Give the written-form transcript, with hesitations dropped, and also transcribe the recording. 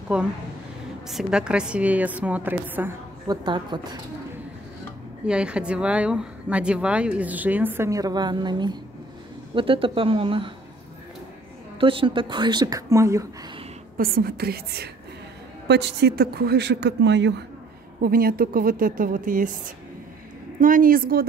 Всегда красивее смотрится. Вот так вот. Я их одеваю, надеваю и с джинсами рваными. Вот это, по-моему, точно такое же, как мое. Посмотрите. Почти такое же, как мое. У меня только вот это вот есть. Но они из года.